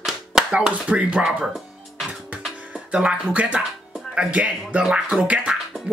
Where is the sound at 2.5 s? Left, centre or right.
Centre.